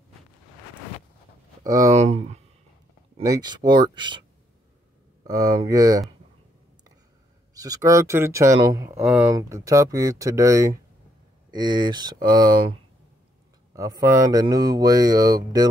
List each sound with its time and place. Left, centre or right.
1.9 s speech: right
3.2 s speech: centre
5.2 s speech: centre
7.5 s speech: centre
13.7 s speech: centre